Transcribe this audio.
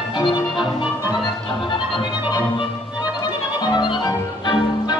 (no speech)